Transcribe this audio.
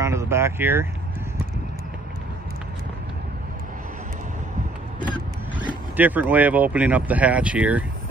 Onto the back here. Different way of opening up the hatch here.